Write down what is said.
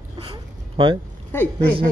What? Hey, hey, hey.